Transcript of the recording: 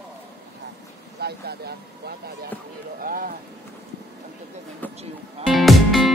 Lai ta dia, qua ta dia, lo. Ang te te.